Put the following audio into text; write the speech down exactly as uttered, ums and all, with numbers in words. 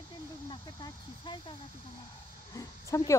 막 다 지사에 가가지고 막. 참깨.